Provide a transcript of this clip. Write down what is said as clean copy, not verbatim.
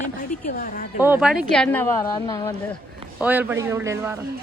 ஓ, படிக்க அண்ணா வாரம், அண்ணா வந்து ஓயல் படிக்கிற பிள்ளைகள் வாரம்.